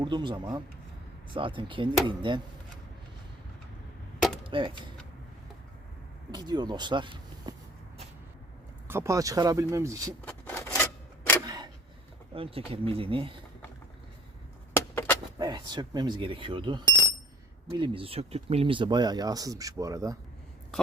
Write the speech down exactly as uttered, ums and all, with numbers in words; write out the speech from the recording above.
Vurduğum zaman zaten kendiliğinden, evet, gidiyor dostlar. Kapağı çıkarabilmemiz için ön teker milini, evet, sökmemiz gerekiyordu. Milimizi söktük. Milimiz de bayağı yağsızmış bu arada.